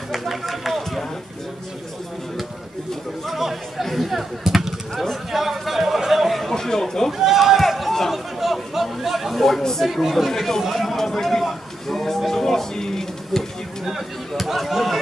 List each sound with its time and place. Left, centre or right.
0.1 s run: centre
3.3 s speech: centre
5.1 s chatter: centre
6.5 s speech: centre
7.1 s a sound: centre
7.8 s a sound: centre
8.1 s chatter: centre
9.0 s speech: centre
9.6 s speech: centre
9.8 s speech: centre
11.9 s a sound: centre
13.8 s speech: centre